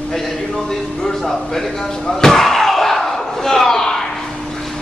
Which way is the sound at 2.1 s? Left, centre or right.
Centre.